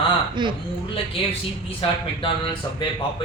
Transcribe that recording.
நம்ம ஊர்ல KFC, Pizza Hut, McDonald's, Subway, Popeye.